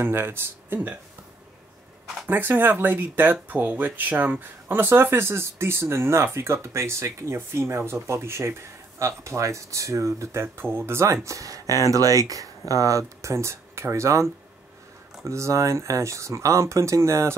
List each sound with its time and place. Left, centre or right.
0.0 s speech: right
2.2 s speech: right
11.2 s speech: right